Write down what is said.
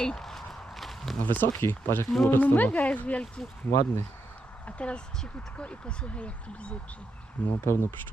No wysoki, patrz, jaki No, no mega jest wielki. Ładny. A teraz cichutko i posłuchaj, jak tu bzyczy. No pełno pszczół.